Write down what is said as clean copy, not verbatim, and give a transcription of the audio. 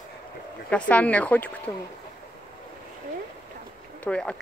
Kasan, nechoď k tomu. To je.